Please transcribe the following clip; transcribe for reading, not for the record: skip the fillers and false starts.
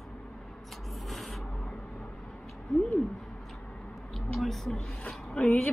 맛있어. 아니, 이 집.